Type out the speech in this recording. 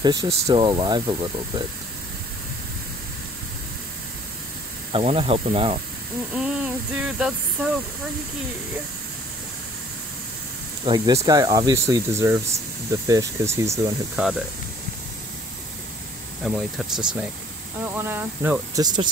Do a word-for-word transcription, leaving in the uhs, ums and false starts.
Fish is still alive a little bit. I want to help him out. Mm-mm, dude, that's so freaky. Like, this guy obviously deserves the fish because he's the one who caught it. Emily, touch the snake. I don't wanna. No, just touch.